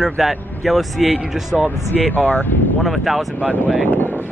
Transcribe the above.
Of that yellow C8 you just saw, the C8R, one of 1,000 by the way.